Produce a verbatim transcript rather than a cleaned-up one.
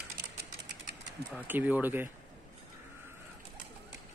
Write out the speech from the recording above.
बाकी भी उड़ गए।